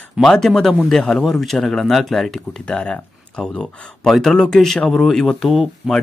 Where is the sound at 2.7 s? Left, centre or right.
Centre.